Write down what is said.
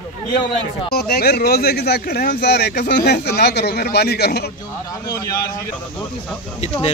ये होगा इंसाफ। मैं रोजे के साथ खड़े हैं हम सारे, कसम से ऐसे ना करो, मेहरबानी करो। इतने।